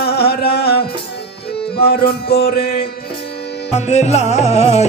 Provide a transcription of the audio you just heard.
বারণ করে পাগলা।